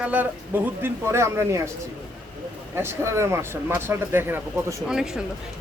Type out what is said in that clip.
Colour বহুত দিন পরে আমরা নিয়ে আসছি অ্যাশ কালারের মার্শাল। মার্শালটা দেখেন আপু কত সুন্দর, অনেক সুন্দর।